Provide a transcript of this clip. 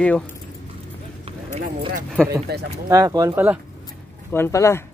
Oh. Mura na, mura. 30 sa Ah, kuan pala. Kuan pala.